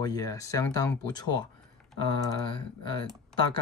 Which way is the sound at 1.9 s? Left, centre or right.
Centre.